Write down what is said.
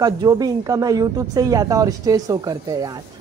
का जो भी इनकम है यूट्यूब से ही आता है और स्टेज शो करते हैं यार।